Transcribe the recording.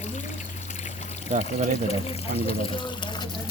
ব্যাস, এবার এতে দাও, পানি দিয়ে দাও।